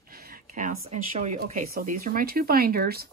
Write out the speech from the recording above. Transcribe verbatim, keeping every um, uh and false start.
Cass, and show you. Okay, so these are my two binders.